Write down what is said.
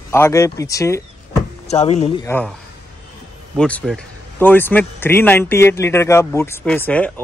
आ गए पीछे, चाबी ले ली, हाँ बूट स्पेस। तो इसमें 398 लीटर का बूट स्पेस है।